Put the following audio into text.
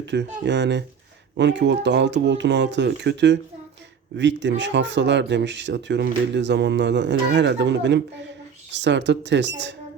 Kötü. Yani 12 voltta 6 voltun altı kötü. Week demiş, haftalar demiş, işte atıyorum belli zamanlardan. Herhalde bunu benim starter test.